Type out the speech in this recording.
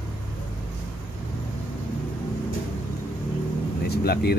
Ini sebelah kiri.